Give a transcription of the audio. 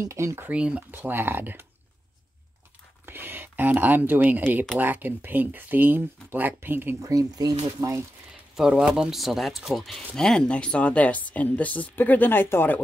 Pink and cream plaid. And I'm doing a black and pink theme, black, pink, and cream theme with my photo album, so that's cool. Then I saw this, and this is bigger than I thought it